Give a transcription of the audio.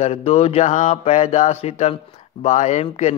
दो जहां पैदा सितम बाएम के।